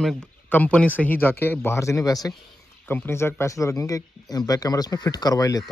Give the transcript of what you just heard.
मैं कंपनी से ही जाके, बाहर से नहीं, वैसे कंपनी से जाके पैसे तो लगेंगे, बैक कैमरा इसमें फिट करवा ही लेता हूँ।